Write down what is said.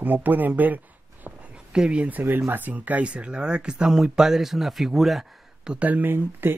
Como pueden ver, qué bien se ve el Mazinkaiser. La verdad que está muy padre, es una figura totalmente